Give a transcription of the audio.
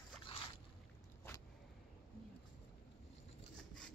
Нет.